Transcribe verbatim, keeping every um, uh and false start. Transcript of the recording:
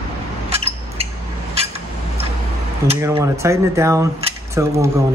And you're gonna wanna tighten it down so it won't go anywhere.